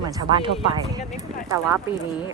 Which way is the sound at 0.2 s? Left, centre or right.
Centre.